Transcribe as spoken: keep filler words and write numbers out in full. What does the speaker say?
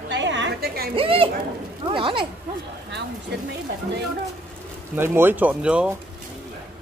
Đấy hả? Đi đi. Nhỏ này. Không, xin mấy bịch đi. Lấy muối trộn vô.